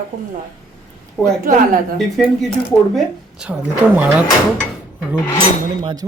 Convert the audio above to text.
এরকম নয়, একটু ও একদম আলাদা। ডিফারেন্ট কিছু করবে। ছাদে তো মারাত্মক রোদ্দুর, মানে মাঝে।